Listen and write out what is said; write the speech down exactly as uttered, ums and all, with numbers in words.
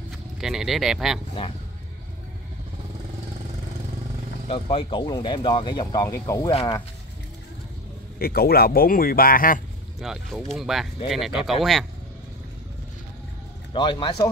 Cây này đế đẹp ha. Nè. Tôi có cái cũ luôn để em đo cái vòng tròn cái cũ. Cái cũ là bốn mươi ba ha. Rồi cũ bốn mươi ba. Cây này có cũ ha. Rồi mã số.